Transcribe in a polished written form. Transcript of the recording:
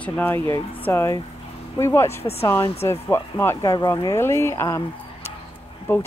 To know you. So we watch for signs of what might go wrong early. Bull.